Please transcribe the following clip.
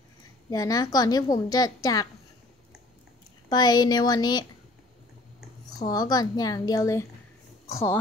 เดี๋ยวนะ ก่อนที่ผมจะจาก ไปในวันนี้ ขอก่อนอย่างเดียวเลย ขอ